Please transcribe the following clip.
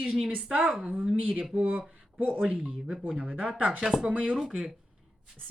Міста в мире по олії, ви поняли, да? Так, зараз помию руки.